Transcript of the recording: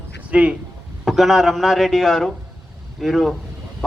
శ్రీ బుగ్గన రమణారెడ్డి గారు, వీరు.